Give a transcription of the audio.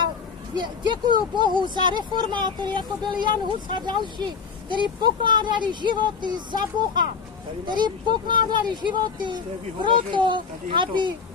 Děkuju Bohu za reformátory, jako byl Jan Hus a další, kteří pokládali životy za Boha, kteří pokládali životy proto, aby